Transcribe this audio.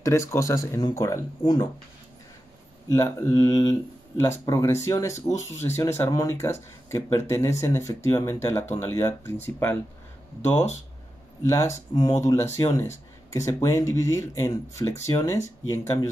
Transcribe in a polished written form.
Tres cosas en un coral. Uno, las progresiones u sucesiones armónicas que pertenecen efectivamente a la tonalidad principal. Dos, las modulaciones, que se pueden dividir en flexiones y en cambios.